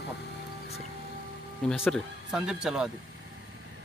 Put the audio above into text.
ನಿಮ್ಮ ಹೆಸರು ರೀ? ಸಂದೀಪ್ ಚಲವಾದಿ.